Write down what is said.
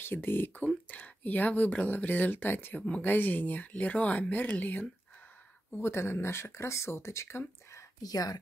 Орхидейку я выбрала в результате в магазине Leroy Merlin. Вот она, наша красоточка. Яркая.